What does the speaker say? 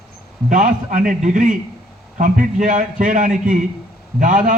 DOS అనే degree complete చేయడానికి దాదాపు.